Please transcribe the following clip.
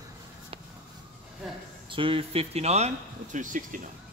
259 or 269?